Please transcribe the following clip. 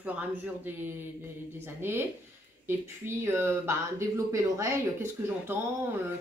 Fur et à mesure des années. Et puis, développer l'oreille, qu'est-ce que j'entends,